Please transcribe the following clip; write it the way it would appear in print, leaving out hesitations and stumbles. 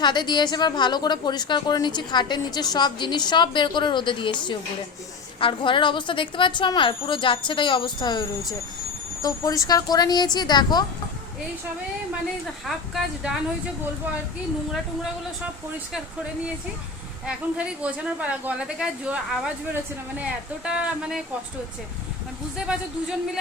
ছাদে দিয়ে এসে এবার ভালো করে পরিষ্কার করে নিচ্ছি। খাটের নিচে সব জিনিস সব বের করে রোদে দিয়ে এসেছি ওপরে। আর ঘরের অবস্থা দেখতে পাচ্ছ আমার, পুরো যাচ্ছে তাই অবস্থা হয়ে রয়েছে। তো পরিষ্কার করে নিয়েছি দেখো। এই সবে মানে হাফ কাজ ডান হয়েছে বলবো আর কি। নোংরা টুংরাগুলো সব পরিষ্কার করে নিয়েছি। এখন খালি গোছানোর পালা। গলা থেকে আর জোর আওয়াজ বেরোচ্ছে না, মানে এতটা মানে কষ্ট হচ্ছে, মানে বুঝতেই পারছো দুজন মিলে।